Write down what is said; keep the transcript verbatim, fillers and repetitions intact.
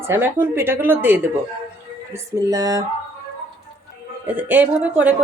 আমি এখন পিঠাগুলো দিয়ে দেবো। বিসমিল্লাহ। এইভাবে করে।